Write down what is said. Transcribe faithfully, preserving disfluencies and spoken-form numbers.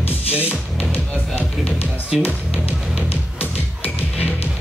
Galing. Sa beautiful costumes.